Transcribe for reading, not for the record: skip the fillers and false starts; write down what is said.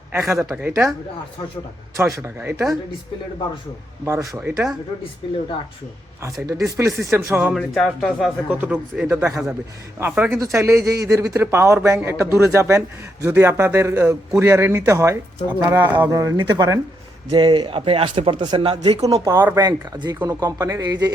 1000 টাকা। এটা? ওটা 600 টাকা। 600 টাকা। এটা? এটা ডিসপ্লে, এটা 1200। 1200। এটা? এটা ডিসপ্লে, ওটা 800। আচ্ছা, এটা ডিসপ্লে সিস্টেম সহ, মানে চার্জ টার্জ আছে কতটুকু এটা দেখা যাবে। আপনারা কিন্তু চাইলে এই যে ঈদের ভিতরে পাওয়ার ব্যাংক একটা দূরে যাবেন, যদি আপনাদের কুরিয়ারে নিতে হয় আপনারা আপনারা নিতে পারেন। যে আপনি আসতে পারতেছেন না, যে কোনো পাওয়ার ব্যাংক যে কোনো কোম্পানির এই যে।